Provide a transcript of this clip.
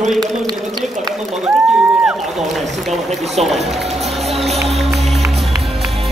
Cảm ơn Trần Minh Triết và cảm ơn mọi người rất nhiều vì đã tạo cơ hội này. Xin cảm ơn, thank you so much.